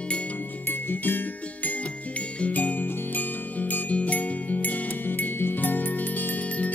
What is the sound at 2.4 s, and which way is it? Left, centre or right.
Music, left.